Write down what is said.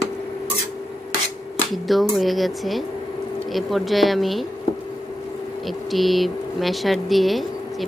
সিদ্ধ হয়ে গেছে। এ পর্যায়ে আমি একটি ম্যাশার দিয়ে।